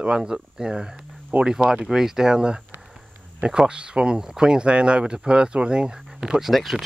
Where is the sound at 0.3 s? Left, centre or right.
Centre.